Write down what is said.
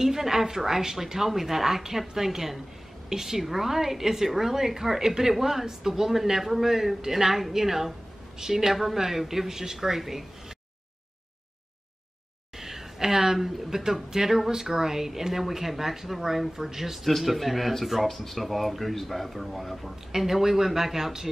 Even after Ashley told me that, I kept thinking, is she right? Is it really a card? But it was. The woman never moved, and I, you know, she never moved. It was just creepy. But the dinner was great, and then we came back to the room for just a few minutes to drop some stuff off, go use the bathroom, whatever. And then we went back out to